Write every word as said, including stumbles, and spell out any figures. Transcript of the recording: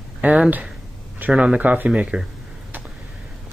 And turn on the coffee maker.